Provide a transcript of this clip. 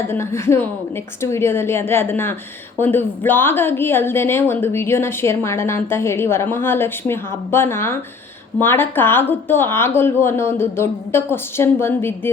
ಅದನ್ನು ನಾನು ನೆಕ್ಸ್ಟ್ ವೀಡಿಯೋದಲ್ಲಿ, ಅಂದರೆ ಅದನ್ನು ಒಂದು ವ್ಲಾಗ್ ಆಗಿ ಅಲ್ಲದೇ ಒಂದು ವಿಡಿಯೋನ ಶೇರ್ ಮಾಡೋಣ ಅಂತ ಹೇಳಿ, ವರಮಹಾಲಕ್ಷ್ಮಿ ಹಬ್ಬನ ಮಾಡೋಕ್ಕಾಗುತ್ತೋ ಆಗೋಲ್ವೋ ಅನ್ನೋ ಒಂದು ದೊಡ್ಡ ಕ್ವಶನ್ ಬಂದು.